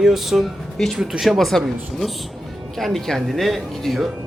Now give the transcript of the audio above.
Iniyorsun, hiçbir tuşa basamıyorsunuz. Kendi kendine gidiyor.